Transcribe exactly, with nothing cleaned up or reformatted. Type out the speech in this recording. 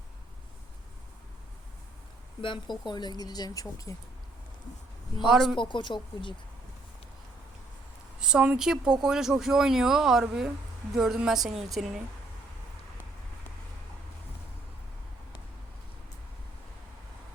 Ben Poco ile gireceğim, çok iyi. Max Harbi- Poco çok gıcık. Samiki Poco ile çok iyi oynuyor harbi. Gördüm ben senin yeteneğini.